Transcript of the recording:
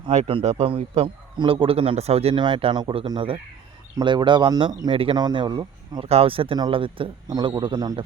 ആയിട്ടുണ്ട്. അപ്പം ഇപ്പം നമ്മൾ കൊടുക്കുന്നുണ്ട്, സൗജന്യമായിട്ടാണ് കൊടുക്കുന്നത്. നമ്മളിവിടെ വന്ന് മേടിക്കണമെന്നേ ഉള്ളൂ. അവർക്ക് ആവശ്യത്തിനുള്ള വിത്ത് നമ്മൾ കൊടുക്കുന്നുണ്ട്.